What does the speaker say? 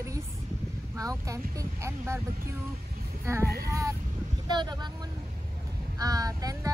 Mau camping and barbecue. Nah, lihat, kita udah bangun tenda.